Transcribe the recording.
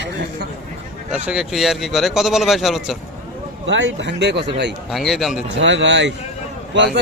দর্শক একটু ইয়ার কি করে। কত বলো ভাই সর্বোচ্চ? ভাই ভাঙবে কত ভাই? ভাঙ্গেই দাম দিচ্ছে। ভাই ভাই।